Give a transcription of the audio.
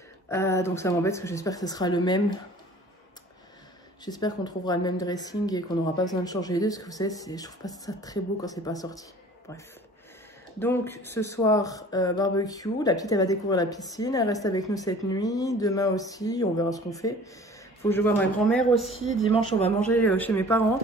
Donc ça m'embête parce que j'espère que ce sera le même. J'espère qu'on trouvera le même dressing et qu'on n'aura pas besoin de changer les deux parce que vous savez, je trouve pas ça très beau quand c'est pas sorti. Bref. Donc ce soir, barbecue. La petite, elle va découvrir la piscine. Elle reste avec nous cette nuit. Demain aussi, on verra ce qu'on fait. Faut que je vois ma grand-mère aussi. Dimanche, on va manger chez mes parents.